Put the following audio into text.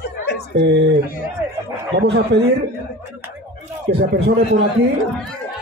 Vamos a pedir que se apersone por aquí.